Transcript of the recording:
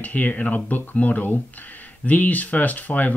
Here in our book model, these first five